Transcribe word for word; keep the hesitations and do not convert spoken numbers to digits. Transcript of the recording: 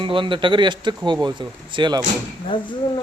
ಒಂದು ಒಂದು ಟಗರು ಎಷ್ಟಕ್ಕೆ ಹೋಗ್ಬೋದು, ಸೇಲ್ ಆಗ್ಬೋದು? ಅದು.